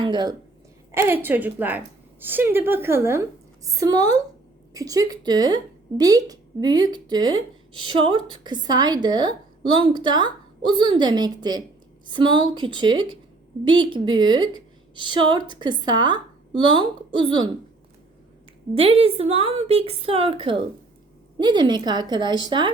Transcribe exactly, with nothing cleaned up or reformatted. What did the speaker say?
Evet çocuklar. Şimdi bakalım. Small küçüktü, big büyüktü, short kısaydı, long da uzun demekti. Small küçük, big büyük, short kısa, long uzun. There is one big circle. Ne demek arkadaşlar?